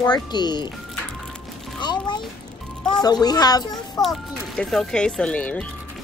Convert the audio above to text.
Forky. So we have two Forky. It's okay, Celine.